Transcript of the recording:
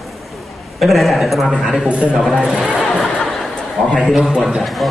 ไม่เป็นไรจ้ะเดี๋ยวจะมาไปหาใน Google เราก็ได้จ้ะ ขออภัยที่รบกวนจ้ะ